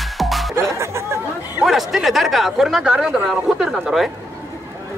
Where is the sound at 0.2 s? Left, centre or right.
Centre.